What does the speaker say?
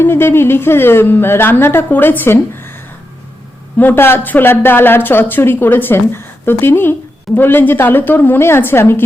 দেবী লিখে রান্নাটা করেছেন, মোটা ছোলার ডাল আর চচ্চড়ি করেছেন। তো তিনি বললেন যে তাহলে তোর মনে আছে আমি কি